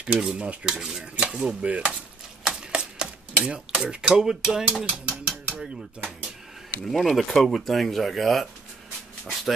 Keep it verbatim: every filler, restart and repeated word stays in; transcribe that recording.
Good with mustard in there, just a little bit. Yep, there's COVID things, and then there's regular things. And one of the COVID things I got, I stashed.